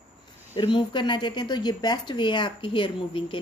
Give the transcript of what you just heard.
Remove करना चाहते हैं तो ये बेस्ट वे है आपकी हेयर रिमूविंग के।